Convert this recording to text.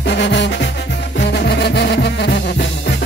(no speech)